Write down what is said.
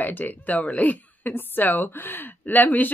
It thoroughly. So let me show.